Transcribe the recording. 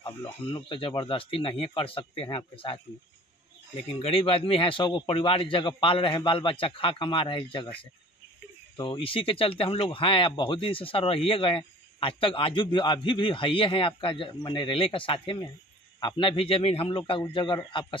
अब हम लोग तो ज़बरदस्ती नहीं कर सकते हैं आपके साथ में, लेकिन गरीब आदमी है, 100 को परिवार इस जगह पाल रहे हैं, बाल बच्चा खा कमा रहे हैं इस जगह से, तो इसी के चलते हम लोग हैं। अब बहुत दिन से सर रहिए गए, आज तक आज भी अभी भी है ही हैं आपका, मैंने रेले का साथे में है। अपना भी ज़मीन हम लोग का उस जगह आपका।